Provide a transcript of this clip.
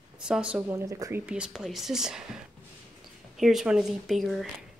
It's also one of the creepiest places. Here's one of the bigger